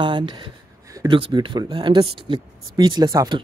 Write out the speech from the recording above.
And it looks beautiful. I'm just like speechless after.